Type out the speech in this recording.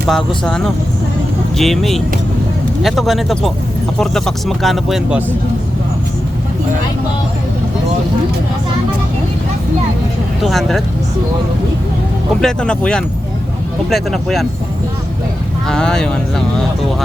Bago sa ano, GMA. Eto ganito po. Afford the box, magkano po yan, boss? 200? Kompleto na po yan. Kompleto na po yan. Ah, yung ano lang, 200.